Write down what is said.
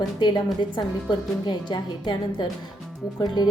पण तेलामध्ये चांगले परतून घ्यायचे आहे. त्यानंतर उकडलेले.